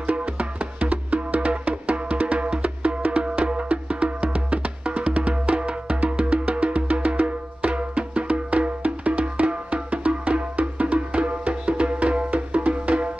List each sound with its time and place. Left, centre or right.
0.0 s music: right